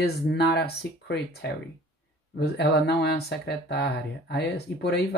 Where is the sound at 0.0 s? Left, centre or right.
Left.